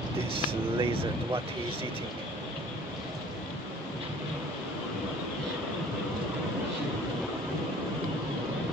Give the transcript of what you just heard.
This lizard, what he is eating.